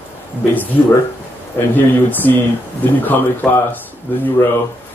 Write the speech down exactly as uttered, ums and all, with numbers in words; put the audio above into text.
Base viewer. And here you would see the new comment class, the new row.